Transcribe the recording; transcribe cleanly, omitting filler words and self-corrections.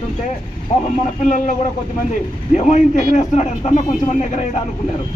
ఉంటే పాపం మన పిల్లల్లో కూడా కొద్దిమంది ఏమో ఇంత ఎగరేస్తున్నాడు, ఎంతన్నా కొంచెం ఎగరేయడా అనుకున్నారు.